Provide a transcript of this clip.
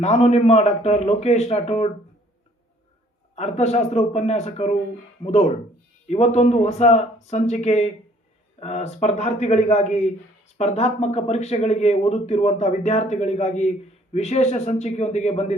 ನಾನು ನಿಮ್ಮ ಡಾಕ್ಟರ್ ಲೋಕೇಶ್ ರಾಠೋಡ್, ಅರ್ಥಶಾಸ್ತ್ರ ಉಪನ್ಯಾಸಕರು, ಮುಧೋಳ್. ಇವತ್ತೊಂದು ಹೊಸ ಸಂಚಿಕೆ ಸ್ಪರ್ಧಾರ್ಥಿಗಳಿಗಾಗಿ, ಸ್ಪರ್ಧಾತ್ಮಕ ಪರೀಕ್ಷೆಗಳಿಗೆ ಓದುತ್ತಿರುವಂಥ ವಿದ್ಯಾರ್ಥಿಗಳಿಗಾಗಿ ವಿಶೇಷ ಸಂಚಿಕೆಯೊಂದಿಗೆ ಬಂದಿದ್ದೇನೆ.